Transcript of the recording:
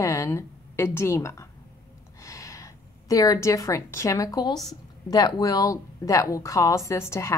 Edema. There are different chemicals that will cause this to happen.